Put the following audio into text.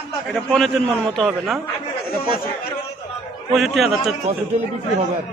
এটা 2.75 মন মতো হবে না? 65,000 চাচ্ছে। 65 হলে বিক্রি হবে।